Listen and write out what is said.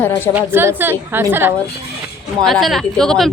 घराच्या बाजूलाच एक मिनिटावर मॉल आहे, तिथे दोघं पण.